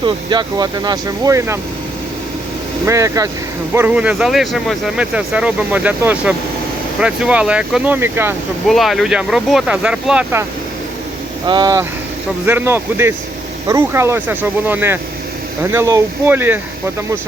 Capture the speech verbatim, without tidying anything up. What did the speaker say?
Дякувати нашим воїнам. Ми якось в боргу не залишимося. Ми це все робимо для того, щоб працювала економіка, щоб була людям робота, зарплата, а, щоб зерно кудись рухалося, щоб воно не гнило у полі, тому що.